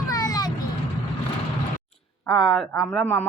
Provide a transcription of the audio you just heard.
আর আমরা মামা।